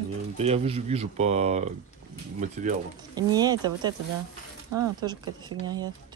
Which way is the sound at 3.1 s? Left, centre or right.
Centre.